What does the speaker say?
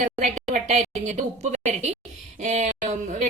ചെറുതായിട്ട് വട്ടരിഞ്ഞിട്ട് ഉപ്പ് പുരട്ടി.